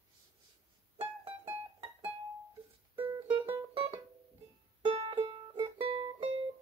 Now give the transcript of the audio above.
(no speech)